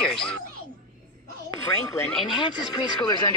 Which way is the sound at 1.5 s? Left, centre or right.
Centre.